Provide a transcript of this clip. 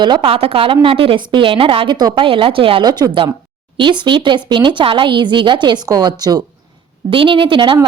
పాతకాలం నాటి రెసిపీ అయిన రాగి తోప ఎలా చేయాలో చూద్దాం. ఈ స్వీట్ రెసిపీని చాలా ఈజీగా చేసుకోవచ్చు. దీనిని తినడం